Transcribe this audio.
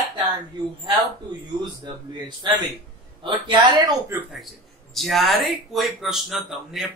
Time you have to use WH family. હવે ક્યારે એનો ઉપયોગ થાય છે? જ્યારે કોઈ પ્રશ્ન તમને